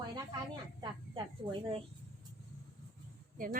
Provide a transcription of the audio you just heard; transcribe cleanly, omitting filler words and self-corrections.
วยนะคะเนี่ยจัดสวยเลย เดี๋ยวนะ